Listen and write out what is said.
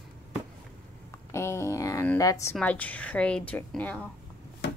And that's my trades right now.